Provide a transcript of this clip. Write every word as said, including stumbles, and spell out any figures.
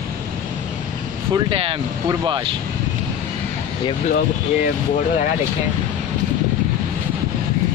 Full time पुरबाश। ये blog, ये board वगैरह देखें।